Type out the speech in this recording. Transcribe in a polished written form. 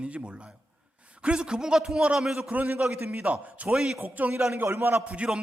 몰라요. 그래서 그분과 통화를 하면서 그런 생각이 듭니다. 저희 걱정이라는 게 얼마나 부질없는